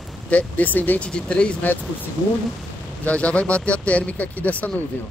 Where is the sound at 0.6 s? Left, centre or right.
Left.